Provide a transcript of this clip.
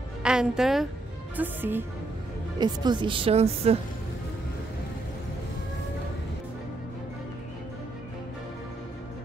Enter to see expositions.